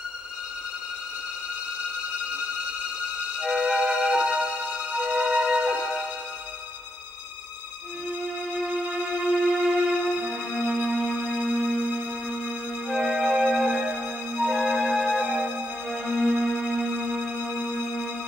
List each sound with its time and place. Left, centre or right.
3.3 s music: centre
9.1 s music: centre
15.9 s music: centre